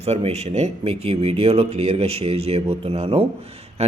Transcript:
ఇన్ఫర్మేషనే మీకు ఈ వీడియోలో క్లియర్గా షేర్ చేయబోతున్నాను.